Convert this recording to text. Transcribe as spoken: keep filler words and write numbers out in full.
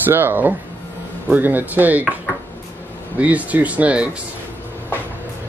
So we're gonna take these two snakes.